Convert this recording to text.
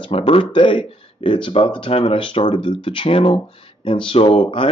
It's my birthday. It's about the time that I started the channel. And so I